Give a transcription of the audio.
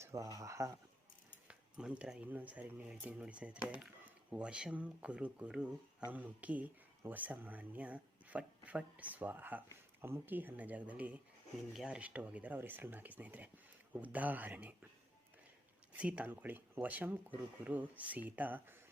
ಸ್ವಾಹ. ಮಂತ್ರ ಇನ್ನೊಂದು ಸಾರಿ ಹೇಳ್ತೀನಿ ನೋಡಿ ಸ್ನೇಹಿತರೆ. ವಶಂ ಕುರು ಕುರು ಅಮುಕಿ ವಸಮಾನ್ಯ ಫಟ್ ಫಟ್ ಸ್ವಾಹ. ಅಮುಕಿ ಅನ್ನೋ ಜಾಗದಲ್ಲಿ ನಿಮ್ಗೆ ಯಾರು ಇಷ್ಟವಾಗಿದ್ದಾರೋ ಅವ್ರ ಹೆಸರನ್ನ ಹಾಕಿ ಸ್ನೇಹಿತರೆ. ಉದಾಹರಣೆ ಸೀತಾ ಅಂದ್ಕೊಳ್ಳಿ. ವಶಂ ಕುರು ಕುರು ಸೀತಾ.